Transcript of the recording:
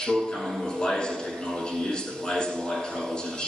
Shortcoming with laser technology is that laser light travels in a